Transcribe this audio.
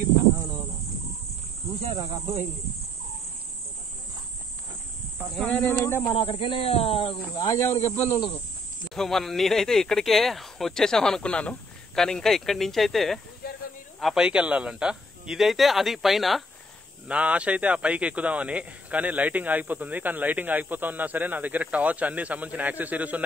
అవునవును, చూశారు, నాకు అర్థమైంది. ఏమైనా మనం అక్కడికి వెళ్ళి ఆగేవానికి ఇబ్బంది ఉండదు. సో నేనైతే ఇక్కడికే వచ్చేసాం అనుకున్నాను, కానీ ఇంకా ఇక్కడి నుంచి అయితే ఆ పైకి వెళ్ళాలంట. ఇదైతే అది పైన. నా ఆశ అయితే ఆ పైకి ఎక్కుదామని, కానీ లైటింగ్ ఆగిపోతుంది. కానీ లైటింగ్ ఆగిపోతా ఉన్నా సరే నా దగ్గర టార్చ్ అన్ని సంబంధించిన యాక్సెసరీస్ ఉన్నాయి.